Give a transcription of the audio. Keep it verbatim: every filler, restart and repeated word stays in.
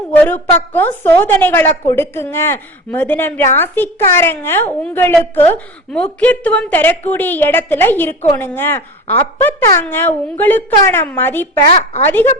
ஒரு பக்கம் சோதனைகளை கொடுக்குங்க. மிதுனம் ராசிக்காரங்க உங்களுக்கு முக்கியத்துவம் தரக்கூடிய இடத்துல இருக்கணுங்க. அப்பத்தாங்க உங்களுக்கான மதிப்பை அதிக.